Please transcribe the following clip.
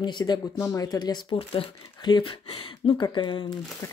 Мне всегда говорят: мама, это для спорта хлеб. Ну, как